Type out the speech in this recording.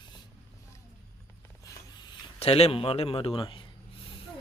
ใช้เล่มเอาเล่มมาดูหน่อย